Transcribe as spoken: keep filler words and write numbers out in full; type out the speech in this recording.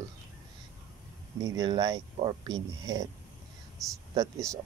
Needle-like or pinhead. That is.